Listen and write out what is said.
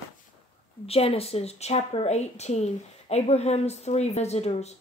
Genesis chapter 18, Abraham's Three Visitors.